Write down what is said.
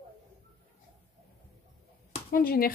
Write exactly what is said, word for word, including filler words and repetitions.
ونجي.